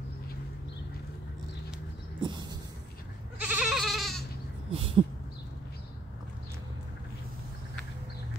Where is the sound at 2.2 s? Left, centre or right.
Centre.